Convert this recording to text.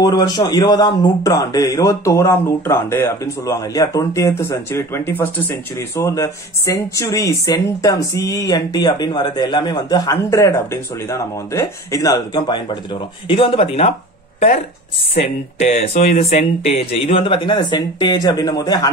ஒரு வருஷம் 20ஆம் நூற்றாண்டு, 21ஆம் நூற்றாண்டு அப்படின்னு சொல்லுவாங்க இல்லையா, 20th century, 21st century. So இந்த century, centum, CENT அப்படின்னு வரது எல்லாமே வந்து 100 அப்படின்னு சொல்லி தான் நம்ம வந்து இது நாள் வரைக்கும் பயன்படுத்திட்டு வரோம். இது வந்து பாத்தீங்கன்னா per send. So இது சென்டேஜ். இது வந்து பாத்தீங்கன்னா சென்டேஜ் அப்படின்னும் போது.